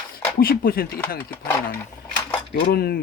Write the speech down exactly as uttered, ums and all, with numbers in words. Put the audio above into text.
구십 퍼센트 이상의 기판이 나는 요런.